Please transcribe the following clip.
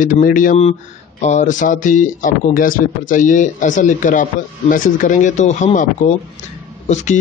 Medium और साथ ही आपको गैस पेपर चाहिए, ऐसा लिखकर आप मैसेज करेंगे तो हम आपको उसकी।